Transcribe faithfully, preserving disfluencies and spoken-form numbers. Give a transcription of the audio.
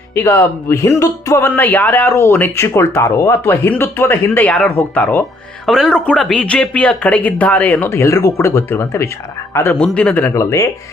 ಈಗ ಹಿಂದುತ್ವವನ್ನ ಯಾರ್ಯಾರು ನೆಚ್ಚಿಕೊಳ್ತಾರೋ ಅಥವಾ ಹಿಂದುತ್ವದ ಹಿಂದೆ ಯಾರ್ಯಾರು ಹೋಗ್ತಾರೋ ಅವರೆಲ್ಲರೂ ಕೂಡ ಬಿಜೆಪಿಯ ಕಡೆಗಿದ್ದಾರೆ ಅನ್ನೋದು ಎಲ್ರಿಗೂ ಕೂಡ ಗೊತ್ತಿರುವಂಥ ವಿಚಾರ. ಆದರೆ ಮುಂದಿನ ದಿನಗಳಲ್ಲಿ.